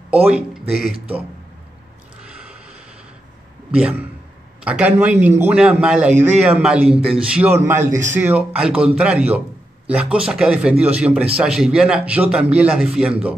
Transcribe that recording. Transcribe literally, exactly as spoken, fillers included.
Hoy de esto. Bien, acá no hay ninguna mala idea, mala intención, mal deseo. Al contrario, las cosas que ha defendido siempre Salle y Viana, yo también las defiendo.